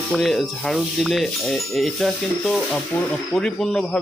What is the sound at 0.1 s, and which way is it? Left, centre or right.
A man's voice, centre.